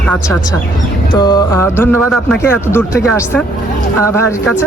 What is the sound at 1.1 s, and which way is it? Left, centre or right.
Speech, centre.